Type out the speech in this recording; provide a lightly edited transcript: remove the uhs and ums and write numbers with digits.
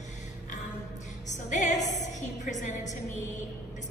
So this, he presented to me this.